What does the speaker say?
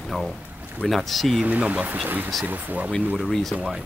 Now, we're not seeing the number of fish that we used to see before, and we know the reason why.